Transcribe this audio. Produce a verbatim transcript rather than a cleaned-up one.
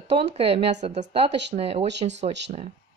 Тонкое, мясо достаточное, очень сочное.